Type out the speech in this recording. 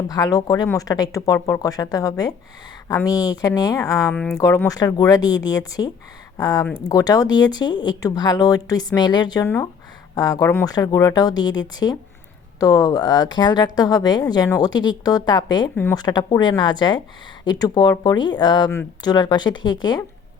ভালো করে মশলাটা একটু পরপর কষাতে হবে। আমি এখানে গরম মশলার গুঁড়া দিয়ে দিয়েছি, গোটাও দিয়েছি একটু ভালো একটু স্মেলের জন্য গরম মশলার গুঁড়াটাও দিয়ে দিচ্ছি। তো খেয়াল রাখতে হবে যেন অতিরিক্ত তাপে মশলাটা পুড়ে না যায়। একটু পরপরই চুলার পাশে থেকে।